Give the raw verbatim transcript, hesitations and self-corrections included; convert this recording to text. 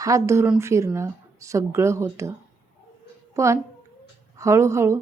हात धरून फिरणं सगळं होतं. पण हळूहळू.